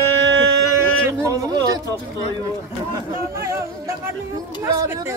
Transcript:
Колго токтойбу.